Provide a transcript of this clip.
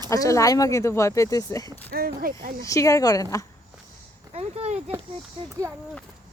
আসলে আইমা কিন্তু ভয় পেতেছে, আমি ভয় পাই না, স্বীকার করে না। আমি তো এটা জানি।